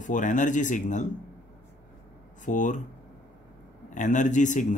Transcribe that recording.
For energy signal.